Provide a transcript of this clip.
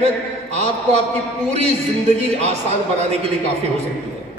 आपको आपकी पूरी जिंदगी आसान बनाने के लिए काफी हो सकती है।